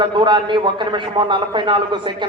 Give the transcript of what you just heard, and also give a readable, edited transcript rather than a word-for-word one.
దూరాన్ని 1 నిమిషము 44 సెకండ్ల.